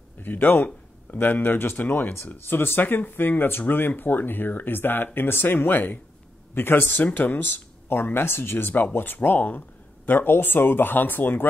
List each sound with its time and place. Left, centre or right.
0.2 s speech: left